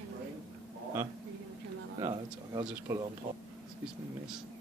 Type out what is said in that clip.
Huh? Are you gonna turn that off? No, that's okay. I'll just put it on pause. Excuse me, miss.